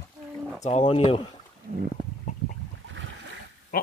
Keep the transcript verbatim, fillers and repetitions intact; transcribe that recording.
It's all on you.